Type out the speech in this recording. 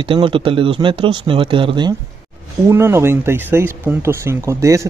Si tengo el total de 2 metros, me va a quedar de 1.96.5. De ese